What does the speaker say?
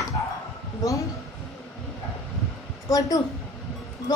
Boom. Score 2.